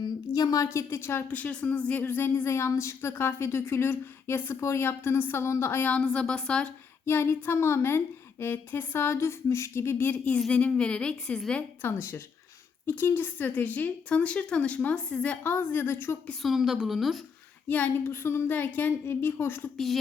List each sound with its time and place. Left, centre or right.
0.0 s a woman's voice: left
1.3 s speech: centre
5.9 s a woman's voice: centre
7.0 s a woman's voice: left; by 11.6 s centre
11.8 s a woman's voice: left
16.4 s a woman's voice: centre
17.7 s speech: left
19.7 s a woman's voice: centre